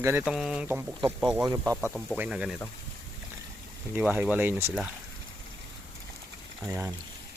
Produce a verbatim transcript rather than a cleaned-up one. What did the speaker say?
Ganitong tumpok-tumpok, huwag nyo papatumpukin na ganito. Hiwa-hiwalay nyo sila. Ayan.